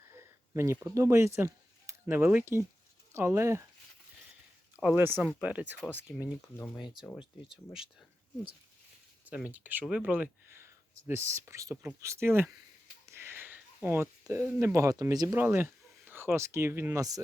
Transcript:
Мені подобається. Невеликий, але сам перець хаски мені подобається. Ось дивіться, бачите. Ну, це ми тільки що вибрали. Це десь просто пропустили. От, небагато ми зібрали. Хаски він у нас.